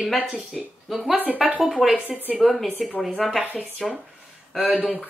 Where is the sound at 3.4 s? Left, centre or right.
Right.